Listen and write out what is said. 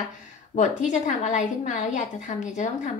บทที่จะทำอะไรขึ้นมาแล้วอยากจะทำเนี่ยจะต้องทำ